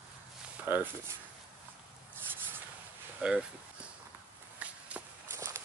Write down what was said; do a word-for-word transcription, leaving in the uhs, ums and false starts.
Perfect. Perfect.